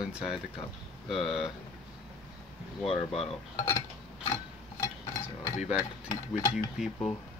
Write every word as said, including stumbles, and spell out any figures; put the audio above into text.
Inside the cup, uh, water bottle. So I'll be back to, with you people.